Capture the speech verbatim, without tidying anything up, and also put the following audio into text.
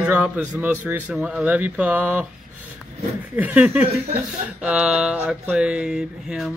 Drop is the most recent one. I love you, Paul. uh, I played him.